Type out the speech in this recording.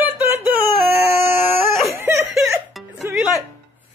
Dun, dun, dun. It's gonna be like.